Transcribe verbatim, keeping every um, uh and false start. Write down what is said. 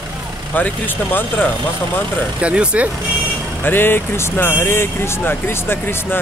Hare Krishna mantra, Maha mantra. Can you say? Hare Krishna, Hare Krishna, Krishna Krishna.